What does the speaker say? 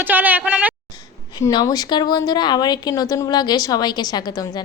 চলো এখন আমরা। নমস্কার বন্ধুরা, আবার একটি নতুন ব্লগে সবাইকে স্বাগতম জানাই।